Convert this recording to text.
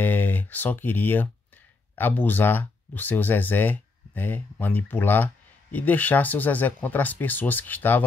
Só queria abusar do seu Zezé, né? Manipular e deixar seu Zezé contra as pessoas que estavam.